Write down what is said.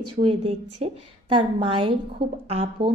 ছুঁয়ে দেখছে তার মায়ের খুব আপন।